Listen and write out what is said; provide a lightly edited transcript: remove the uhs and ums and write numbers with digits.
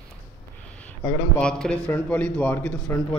अगर हम बात करें फ्रंट वाली दीवार की तो फ्रंट वाली।